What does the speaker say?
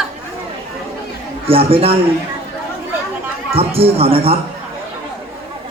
อย่าไปนั่ง ทับที่เขานะครับ